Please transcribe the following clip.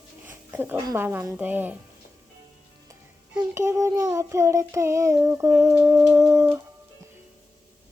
그것만 안 돼. 함께 본 영화표를 태우고.